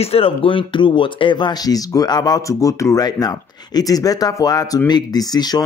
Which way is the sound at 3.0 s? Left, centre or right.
Left.